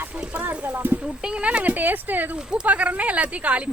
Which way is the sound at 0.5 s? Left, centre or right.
Right.